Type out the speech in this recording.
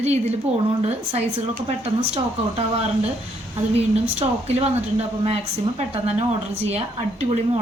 രീതിയിൽ പോകണുണ്ട്. സൈസുകളൊക്കെ പെട്ടെന്ന് stock out ആവാറുണ്ട്. അത് വീണ്ടും സ്റ്റോക്കിൽ വന്നിട്ടുണ്ട്. അപ്പോൾ മാക്സിമം പെട്ടെന്ന് തന്നെ ഓർഡർ ചെയ്യുക. അടിപൊളി.